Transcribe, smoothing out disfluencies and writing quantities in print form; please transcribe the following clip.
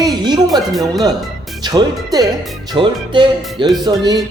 K20 같은 경우는 절대 절대 열선이